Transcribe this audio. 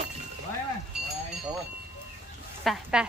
ไปไป